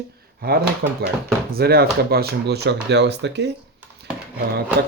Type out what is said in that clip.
Гарний комплект. Зарядка, бачимо, блочок йде ось такий.